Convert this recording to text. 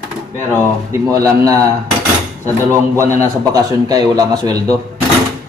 Pero di mo alam na sa 2 buwan na nasa bakasyon ka, eh, wala kang sweldo.